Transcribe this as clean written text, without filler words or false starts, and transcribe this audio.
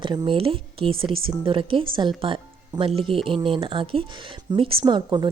ಅದರ ಮೇಲೆ ಕೇಸರಿ ಸಿಂಧೂರಕ್ಕೆ ಸ್ವಲ್ಪ ಮಲ್ಲಿಗೆ ಎಣ್ಣೆಯನ್ನು ಹಾಕಿ ಮಿಕ್ಸ್ ಮಾಡಿಕೊಂಡು.